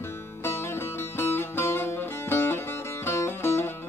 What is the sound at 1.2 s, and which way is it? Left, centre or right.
Music, left.